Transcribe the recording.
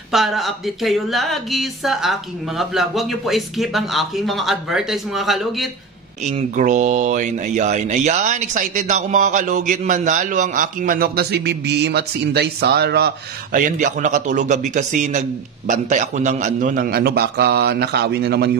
Para update kayo lagi sa aking mga vlog. Huwag niyo po skip ang aking mga advertise, mga kalugit. Ingroin, ayan. Ayan, excited na ako, mga kalugit. Manalo ang aking manok na si BBM at si Inday Sara. Ayan, di ako nakatulog gabi kasi nagbantay ako ng ano, baka nakawin na naman.